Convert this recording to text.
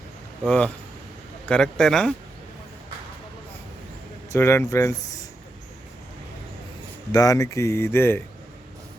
ఓ కరెక్టేనా? చూడండి ఫ్రెండ్స్, దానికి ఇదే.